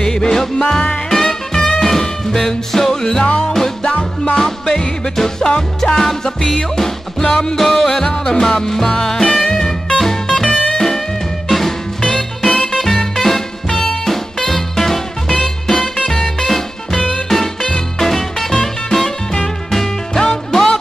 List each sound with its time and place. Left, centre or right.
0.0 s music: centre
1.1 s music: centre